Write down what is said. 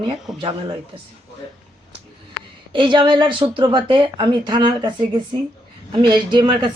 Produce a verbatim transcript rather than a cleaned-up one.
নিয়ে খুব ঝামেলা হইতেছে। এই ঝামেলার সূত্রপাতে আমি থানার কাছে গেছি, আমি এসডিএমের কাছে।